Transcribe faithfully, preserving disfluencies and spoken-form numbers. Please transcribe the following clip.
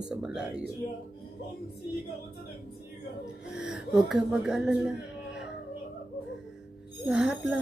Sa malayo. Huwag kang mag-alala. Lahat-lahat.